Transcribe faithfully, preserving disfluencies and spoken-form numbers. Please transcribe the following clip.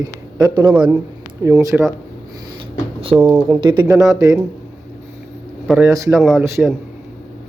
Ito naman yung sira. So kung titignan natin, parehas lang halos yan.